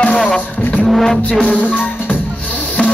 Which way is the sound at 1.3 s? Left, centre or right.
Left.